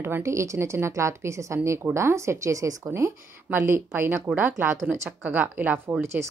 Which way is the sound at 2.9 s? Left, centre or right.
Right.